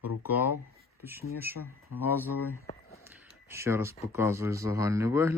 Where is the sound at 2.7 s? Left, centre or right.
Centre.